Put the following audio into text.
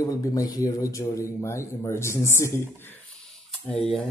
Will be my hero during my emergency. Ayan.